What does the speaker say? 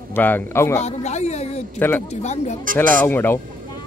Vâng, ông ạ. Con gái thế là ông ở đâu?